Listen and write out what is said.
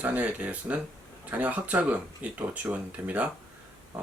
자녀에 대해서는 자녀 학자금이 또 지원됩니다.